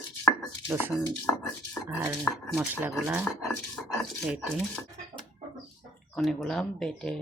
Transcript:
রসুন আর মশলাগুলা বেটে, কোনেগুলা বেটে।